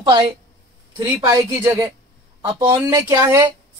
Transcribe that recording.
पाई, 3 पाई की जगह, अपॉन में क्या है?